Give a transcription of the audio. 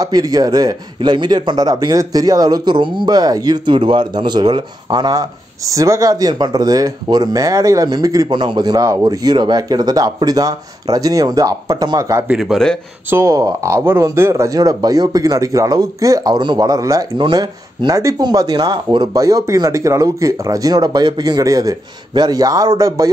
Copy அடிக்கிறாரு இல்லை imitate பண்ணுறாரு அப்படிங்கிறது தெரியாத அளவுக்கு ரொம்ப ஈர்த்து விடுவார் தனுஷ் அவர்கள். ஆனால் சிவகார்த்திகேயன் பண்ணுறது ஒரு மேடையில் மிமிக்ரி பண்ணுவாங்க பார்த்தீங்களா ஒரு ஹீரோவை, கிட்டத்தட்ட அப்படி தான் ரஜினியை வந்து அப்பட்டமாக காப்பி அடிப்பார். ஸோ அவர் வந்து ரஜினியோட பயோபிக் நடிக்கிற அளவுக்கு அவர் ஒன்றும் வளரல. இன்னொன்று நடிப்பும் பார்த்தீங்கன்னா ஒரு பயோபிக் நடிக்கிற அளவுக்கு ரஜினியோட பயோபிக்கும் கிடையாது, வேறு யாரோட.